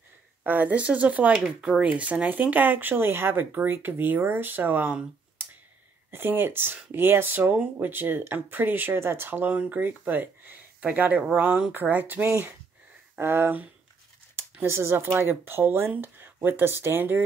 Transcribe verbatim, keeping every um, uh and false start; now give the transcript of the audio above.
Uh, this is a flag of Greece, and I think I actually have a Greek viewer, so, um, I think it's Yasso, which is, I'm pretty sure that's hello in Greek, but if I got it wrong, correct me. Uh, this is a flag of Poland with the standard.